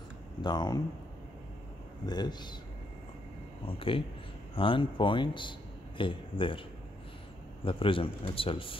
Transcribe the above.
Down this, okay, and point A there, the prism itself.